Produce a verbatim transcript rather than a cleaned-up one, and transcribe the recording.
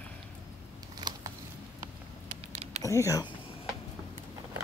There you go.